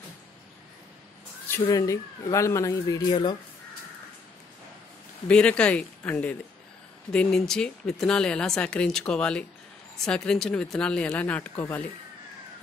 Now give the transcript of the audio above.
చూడండి, ఇవాళ మనం ఈ వీడియోలో బీరకాయ అండి ఇది. దీని నుంచి విత్తనాలు ఎలా సేకరించుకోవాలి, సేకరించిన విత్తనాలను ఎలా నాటుకోవాలి.